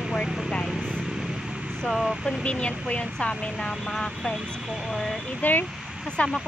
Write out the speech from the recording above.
Work ko, guys. So, convenient po yun sa amin na mga friends ko or either kasama ko.